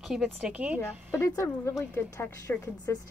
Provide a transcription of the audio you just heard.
Keep it sticky. Yeah, but it's a really good texture consistency.